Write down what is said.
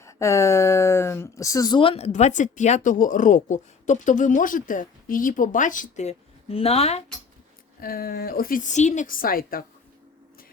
Сезон 25-го року. Тобто ви можете її побачити на офіційних сайтах.